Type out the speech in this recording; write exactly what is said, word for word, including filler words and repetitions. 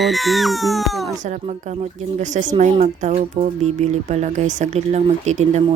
Mm-mm. Yung ang sarap magkamot dyan basta may magtao po, bibili pala guys. Saglit lang, magtitinda muna.